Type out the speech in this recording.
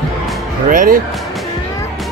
You ready?